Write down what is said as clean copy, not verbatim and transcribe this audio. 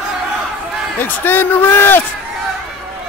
Extend the wrist.